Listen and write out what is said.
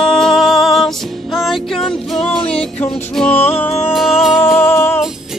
I can fully control.